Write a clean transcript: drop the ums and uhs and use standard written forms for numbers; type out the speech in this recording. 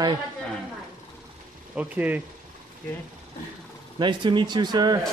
Okay. Nice to meet you, sir.